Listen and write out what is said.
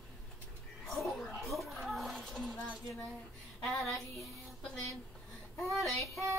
Oh,